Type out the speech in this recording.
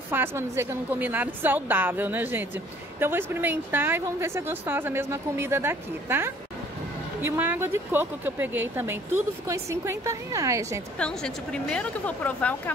Fácil pra não dizer que eu não comi nada saudável, né, gente? Então vou experimentar e vamos ver se é gostosa mesmo a comida daqui, tá? E uma água de coco que eu peguei também. Tudo ficou em R$ 50, gente. Então, gente, o primeiro que eu vou provar é o